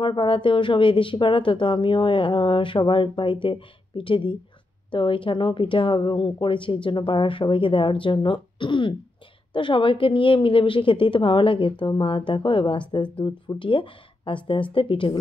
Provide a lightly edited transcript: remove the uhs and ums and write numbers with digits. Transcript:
আমার পাড়াতেও সব এদেশি পাড়া তো, তো আমিও সবার বাড়িতে পিঠে দিই। তো এখানেও পিঠে হবে করেছি এর জন্য পাড়ার সবাইকে দেওয়ার জন্য। তো সবাইকে নিয়ে মিলেমিশে খেতেই তো ভালো লাগে। তো মা দেখো এবার আস্তে আস্তে দুধ ফুটিয়ে আস্তে আস্তে পিঠেগুলো।